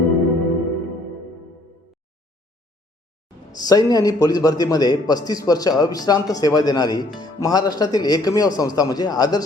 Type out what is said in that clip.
सैन्य आणि पोलीस भरतीमध्ये 35 वर्ष अविश्रांत सेवा देणारी महाराष्ट्रातील एकमेव संस्था म्हणजे आदर्श.